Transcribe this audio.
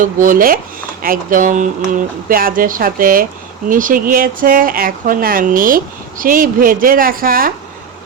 গলে একদম পেঁয়াজের সাথে মিশে গিয়েছে। এখন আমি সেই ভেজে রাখা।